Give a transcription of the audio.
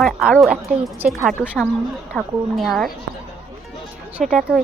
আরও একটা ইচ্ছে খাটু শ্যাম ঠাকুর নেওয়ার, সেটা তো।